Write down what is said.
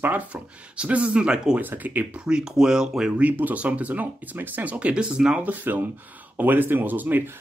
From. So this isn't like, oh, it's like a prequel or a reboot or something. So no, it makes sense. Okay, this is now the film of where this thing was made.